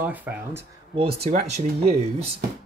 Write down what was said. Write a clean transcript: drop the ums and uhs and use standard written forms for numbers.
I found was to actually use